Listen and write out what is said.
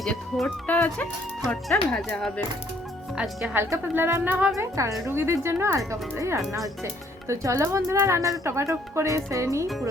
যে থোরটা আছে, থোরটা ভাজা হবে। আজকে হালকা পাতলা রান্না হবে, কারণ রুগীদের জন্য হালকা পাতলাই রান্না হচ্ছে। তো চলো বন্ধুরা, রান্নাটা টপাটপ করে সেরে নিই। পুরো।